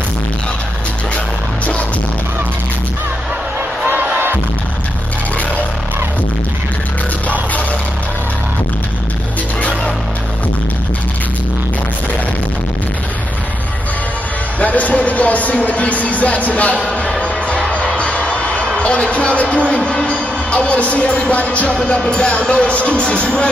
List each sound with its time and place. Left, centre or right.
3.8 s music: right
14.6 s a sound: left
16.8 s basketball bounce: left
17.2 s music: left
18.8 s speech: left
19.5 s music: left
21.7 s speech: centre